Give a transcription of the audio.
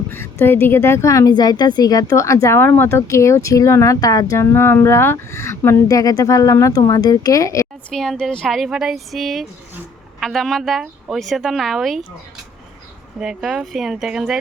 তো এদিকে দেখো আমি যাইতাছি গা, তো যাওয়ার মতো কেউ ছিল না, তার জন্য আমরা মানে দেখাতে পারলাম না তোমাদেরকে। ফিহানদের শাড়ি ফাটাইছি আদা মাদা হইছে তো না ওই দেখো ফিহান এখন যাই।